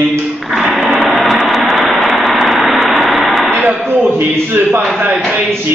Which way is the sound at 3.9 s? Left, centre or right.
Right.